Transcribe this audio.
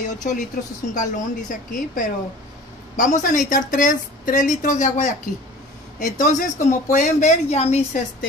8 litros es un galón, dice aquí, pero vamos a necesitar 3 litros de agua de aquí. Entonces, como pueden ver, ya mis